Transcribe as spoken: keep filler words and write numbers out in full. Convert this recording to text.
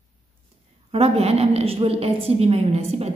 رابعا، أملأ الجدول الآتي بما يناسب.